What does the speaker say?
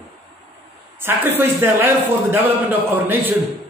Sacrificed their life for the development of our nation.